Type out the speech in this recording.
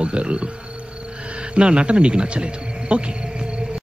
గారు, నా నటన నీకు నచ్చలేదు, ఓకే.